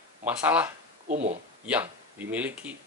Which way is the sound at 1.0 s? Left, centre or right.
Right.